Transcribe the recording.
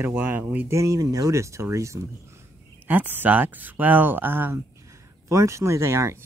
A while. We didn't even notice till recently. That sucks. Well, fortunately they aren't.